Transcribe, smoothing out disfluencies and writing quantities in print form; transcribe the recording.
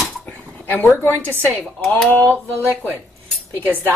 And we're going to save all the liquid because